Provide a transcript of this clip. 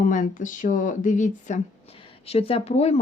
Момент, що дивіться, що ця пройма.